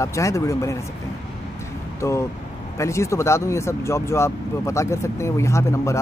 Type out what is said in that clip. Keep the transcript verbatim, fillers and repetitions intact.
आप चाहें तो वीडियो में बने रह सकते हैं। तो पहली चीज़ तो बता दूं, ये सब जॉब जो आप पता कर सकते हैं वो यहाँ पे नंबर।